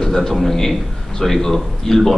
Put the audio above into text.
대통령이 소위 그 일본.